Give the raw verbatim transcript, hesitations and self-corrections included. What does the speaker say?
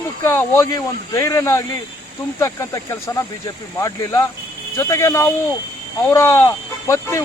ಹೋಗಿ ಒಂದು ಧೈರ್ಯನಾಗಲಿ ತುಂಬತಕ್ಕಂಥ ಕೆಲಸನ ಬಿಜೆಪಿ ಮಾಡಲಿಲ್ಲ. ಜೊತೆಗೆ ನಾವು ಅವರ ಪತ್ನಿ.